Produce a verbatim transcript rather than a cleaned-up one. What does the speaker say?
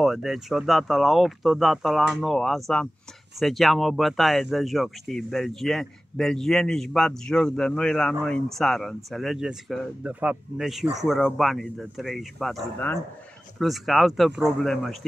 Deci odată la opt, odată la nouă. Asta se cheamă bătaie de joc, știi, belgien, belgienii își bat joc de noi la noi în țară, înțelegeți că de fapt ne și fură banii de treizeci și patru de ani, plus că altă problemă, știi?